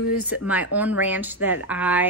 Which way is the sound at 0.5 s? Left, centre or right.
Right.